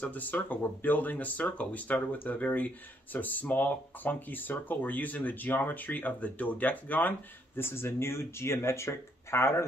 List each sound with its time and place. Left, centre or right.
0.0 s speech: left